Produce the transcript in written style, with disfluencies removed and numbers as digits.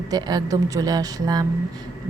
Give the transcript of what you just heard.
একদম চলে আসলাম।